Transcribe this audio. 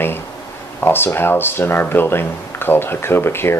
Also housed in our building called Hakoba Care